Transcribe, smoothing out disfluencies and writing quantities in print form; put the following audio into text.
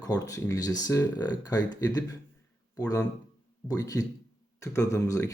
Record İngilizcesi, kayıt edip buradan bu iki tıkladığımızda iki